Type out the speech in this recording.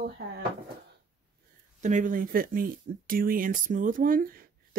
I have the Maybelline Fit Me Dewy and Smooth one.